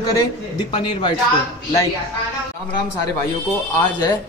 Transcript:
करें दी पनीर बाइट्स को लाइक। राम राम सारे भाइयों को। आज है।